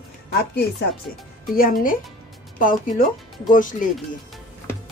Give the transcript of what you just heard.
आपके हिसाब से। तो ये हमने 1.25 किलो गोश्त ले लिए।